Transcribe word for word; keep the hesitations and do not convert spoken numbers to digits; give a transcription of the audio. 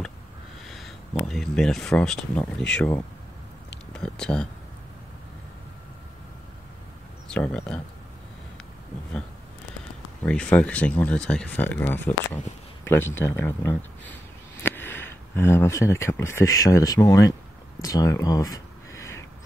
Might have even been a frost, I'm not really sure. But, uh, sorry about that. Uh, refocusing, wanted to take a photograph. Looks rather pleasant out there at the moment. Um, I've seen a couple of fish show this morning, so I've